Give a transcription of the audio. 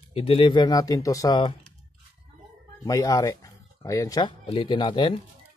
I-deliver natin to sa may-ari. Ayan siya. Ulitin natin.